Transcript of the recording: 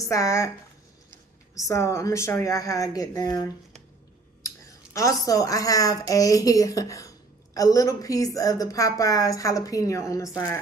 Side. So I'm going to show y'all how I get down. Also, I have a little piece of the Popeyes jalapeno on the side.